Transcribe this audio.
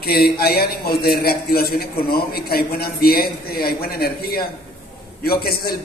Que hay ánimos de reactivación económica, hay buen ambiente, hay buena energía. Yo creo que ese es el